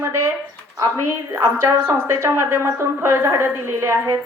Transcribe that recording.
मध्ये आम्ही आमच्या संस्थेच्या माध्यमातून फळझाडं दिलेली आहेत.